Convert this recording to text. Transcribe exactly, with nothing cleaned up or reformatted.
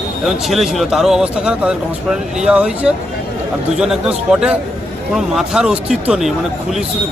এবং ছেলে ছিল, তারও অবস্থা খারাপ, তাদেরকে হসপিটালে নিয়ে যাওয়া হয়েছে। আর দুজন একদম স্পটে, কোনো মাথার অস্তিত্ব নেই, মানে খুলি শুধু।